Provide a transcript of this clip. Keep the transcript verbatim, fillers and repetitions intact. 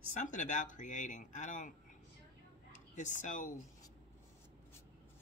Something about creating. I don't, it's so.